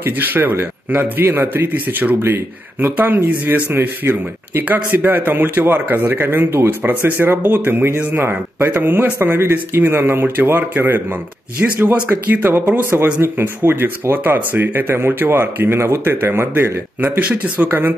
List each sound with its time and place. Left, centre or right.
0.0 s speech: right